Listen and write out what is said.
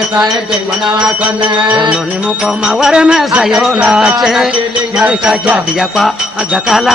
Ono ni mukoma were meza yo lache. Maika jadi yakwa madzakala.